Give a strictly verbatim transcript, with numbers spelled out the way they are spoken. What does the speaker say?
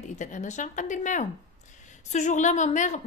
إذا أنا شنو نبقى ندير معاهم؟ Ce jour-là, ma mère.